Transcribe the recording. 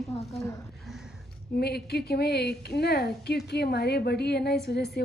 क्योंकि हमारे बड़ी है ना, इस वजह से।